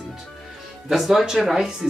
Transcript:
Das Deutsche Reich, Sie